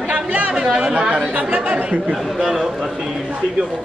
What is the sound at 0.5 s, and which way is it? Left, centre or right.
Speech, right.